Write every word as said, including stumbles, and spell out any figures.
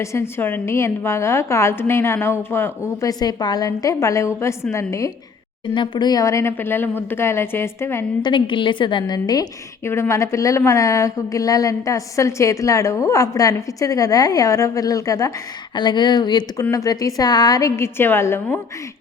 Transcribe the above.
చూడండి ఎంత బాగా కాలుతున్నాయి నాన్న, ఊప ఊపేసే పాలంటే భలే ఊపేస్తుందండి. చిన్నప్పుడు ఎవరైనా పిల్లలు ముద్దుగా ఇలా చేస్తే వెంటనే గిల్లేసేదాన్నండి. ఇప్పుడు మన పిల్లలు మనకు గిల్లాలంటే అస్సలు చేతులు ఆడవు. అప్పుడు అనిపించేది కదా ఎవరో పిల్లలు కదా, అలాగే ఎత్తుకున్న ప్రతిసారి గిచ్చేవాళ్ళము.